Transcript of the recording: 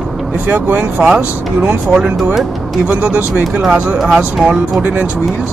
If you're going fast, you don't fall into it, even though this vehicle has small 14-inch wheels.